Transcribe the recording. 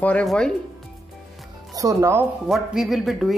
For a while. So now what we will be doing